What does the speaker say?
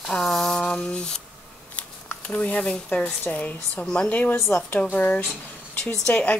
What are we having Thursday? So Monday was leftovers. Tuesday I